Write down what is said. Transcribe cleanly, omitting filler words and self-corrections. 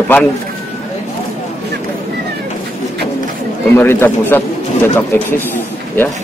Depan pemerintah pusat tetap eksis, ya.